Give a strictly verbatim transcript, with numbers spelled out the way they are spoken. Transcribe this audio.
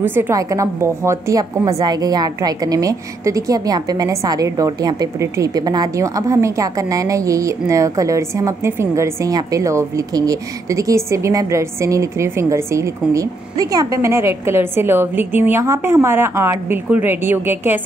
से ट्राई करना, बहुत ही आपको मज़ा आएगा ये आर्ट ट्राई करने में। तो देखिए अब यहाँ पे मैंने सारे डॉट यहाँ पे पूरे ट्री पे बना दी हूँ। अब हमें क्या करना है ना, यही कलर से हम अपने फिंगर से यहाँ पे लव लिखेंगे। तो देखिए इससे भी मैं ब्रश से नहीं लिख रही हूँ, फिंगर से ही लिखूंगी। देखिए यहाँ पे मैंने रेड कलर से लव लिख दी हूँ। यहाँ पे हमारा आर्ट बिल्कुल रेडी हो गया। कैसा।